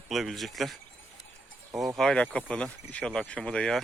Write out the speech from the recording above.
Bulabilecekler. O hala kapalı. İnşallah akşama da yağar.